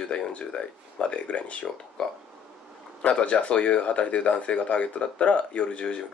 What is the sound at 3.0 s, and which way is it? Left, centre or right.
Speech, left.